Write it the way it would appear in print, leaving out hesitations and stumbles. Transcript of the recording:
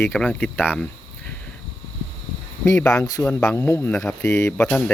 กำลังติดตาม มีบางส่วนบางมุมนะครับ ที่บ่ทันได